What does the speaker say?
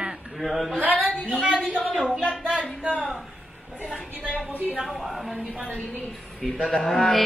Wala na, dito ka mag-vlog na, dito. Kasi nakikita yung kusina ko, hindi pa nalinis. Kita lahat.